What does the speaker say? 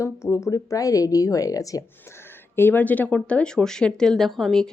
পুরোপুরি প্রায় রেডি হয়ে গেছে। এইবার যেটা করতে হবে, সর্ষের তেল দেখো আমি।